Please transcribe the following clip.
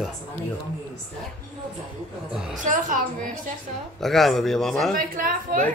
Zo gaan we weer, zeg zo. Daar gaan we weer, mama. Zijn wij klaar voor?